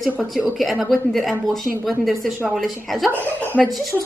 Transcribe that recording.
قلتي OK أنا بغيت ندير un brushing، بغيت ندير سيشوار ولا شي حاجة، ما تجيش.